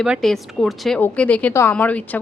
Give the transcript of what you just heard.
এবার টেস্ট করছে, ওকে দেখে তো আমারও ইচ্ছা।